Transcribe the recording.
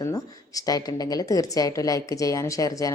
ഇഷ്ടമായിട്ടുണ്ടെങ്കിൽ തീർച്ചയായിട്ടും ലൈക്ക് ചെയ്യാനും ഷെയർ ചെയ്യാനും.